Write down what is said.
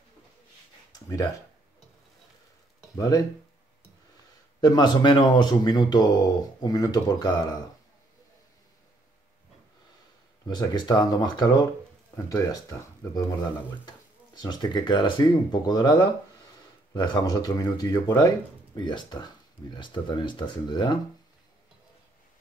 Mirad, ¿vale? Es más o menos un minuto por cada lado. ¿Ves? Aquí está dando más calor, entonces ya está, le podemos dar la vuelta. Se nos tiene que quedar así, un poco dorada. La dejamos otro minutillo por ahí y ya está. Mira, esta también está haciendo ya.